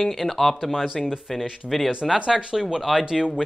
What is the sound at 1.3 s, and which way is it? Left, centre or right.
Speech, centre.